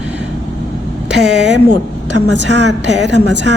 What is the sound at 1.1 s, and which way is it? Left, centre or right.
A woman's voice, right.